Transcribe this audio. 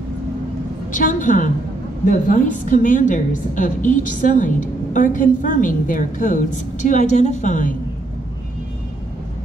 Chamha, the vice commanders of each side are confirming their codes to identify.